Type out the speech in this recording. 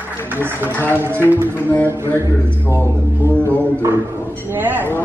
And this is the title tune from that record. It's called The Poor Old Dirt Bum. Yeah.